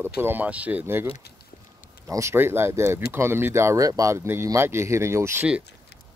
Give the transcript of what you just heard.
To put on my shit, nigga. I'm straight like that. If you come to me direct about it, nigga, you might get hit in your shit.